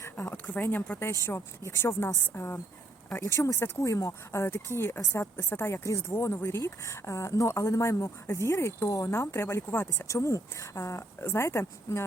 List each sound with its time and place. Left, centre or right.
0.3 s speech: left
1.2 s speech: left
10.1 s speech: left